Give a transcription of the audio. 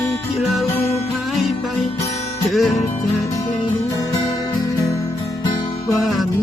ที่เราหายไป เธอจะได้รู้ ว่ามี